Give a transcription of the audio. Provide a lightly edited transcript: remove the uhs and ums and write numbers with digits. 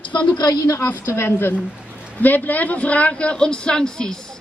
Van Oekraïne af te wenden. Wij blijven vragen om sancties.